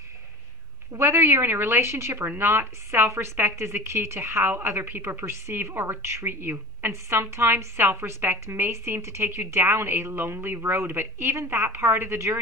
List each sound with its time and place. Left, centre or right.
0.9 s speech: right